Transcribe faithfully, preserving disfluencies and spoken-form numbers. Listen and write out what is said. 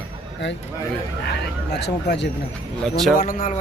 లక్ష ముప్పై చెప్పిన. లక్ష. రెండు నాలుగు.